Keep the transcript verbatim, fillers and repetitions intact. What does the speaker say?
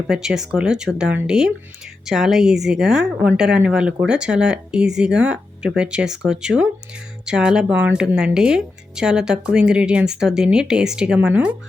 Prepare చేసుకోవాలో చూద్దామండి. చాలా ఈజీగా, వంట రాని వాళ్ళు కూడా చాలా ఈజీగా ప్రిపేర్ చేసుకోవచ్చు. చాలా బాగుంటుందండి. చాలా తక్కువ ఇంగ్రీడియంట్స్తో దీన్ని టేస్టీగా మనం.